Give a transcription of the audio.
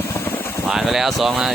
ผ่านไปแล้ว2 นา